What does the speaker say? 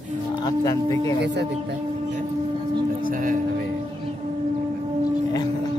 आप चांद देखे? कैसा दिखता है? अच्छा है अभी।